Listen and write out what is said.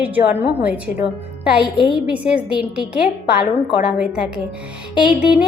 জন্ম হয়েছিল, তাই এই বিশেষ দিনটিকে পালন করা হয়ে থাকে। এই দিনে।